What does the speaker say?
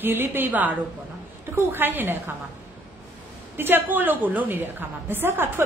ရေလေးပေးပါတို့ပေါ့နော်။တခုခိုင်းနေတဲ့အခါမှာ တီချာကိုယ့်အလုပ်ကိုလုပ်နေတဲ့အခါမှာပါးစပ်ကထွက်